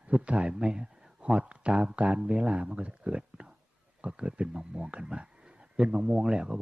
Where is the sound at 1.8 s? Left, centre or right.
Right.